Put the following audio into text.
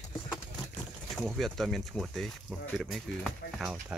ឈ្មោះវាអត់ទាន់មានឈ្មោះទេឈ្មោះព្រាបនេះគឺហៅថា